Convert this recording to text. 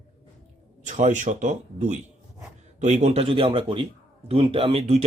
602। তো এই গুণটা যদি আমরা করি, দুইটা আমি দুইটা।